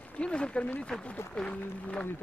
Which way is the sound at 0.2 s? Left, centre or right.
Centre.